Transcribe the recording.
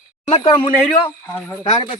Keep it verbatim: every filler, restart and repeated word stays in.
મત કરો, હું નહીં રહ્યો. તારે પછી.